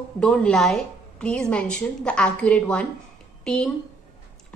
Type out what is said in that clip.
Don't lie, please mention the accurate one. Team.